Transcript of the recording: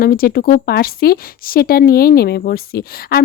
আমি যেটুকু পারছি সেটা নিয়েই নেমে পড়ছি। আর